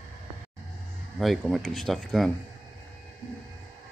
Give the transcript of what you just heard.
Aí como é que ele está ficando.